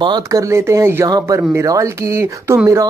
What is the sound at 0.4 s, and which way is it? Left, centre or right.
Speech, right.